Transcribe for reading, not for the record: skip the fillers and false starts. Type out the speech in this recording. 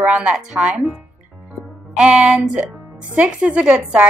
Around that time. And 6 is a good size.